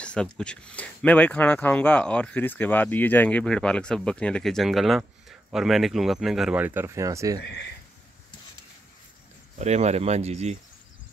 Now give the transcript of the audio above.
सब कुछ। मैं भाई खाना खाऊंगा और फिर इसके बाद ये जाएंगे भेड़ पालक सब बकरियां लेके जंगल ना, और मैं निकलूंगा अपने घर वाली तरफ यहाँ से। और ये हमारे मांझी जी।